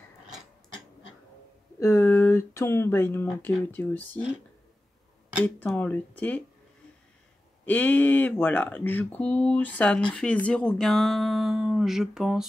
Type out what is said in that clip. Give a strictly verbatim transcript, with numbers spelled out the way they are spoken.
Euh, ton, bah, il nous manquait le T aussi. Étant le T. Et voilà, du coup, ça nous fait zéro gain, je pense.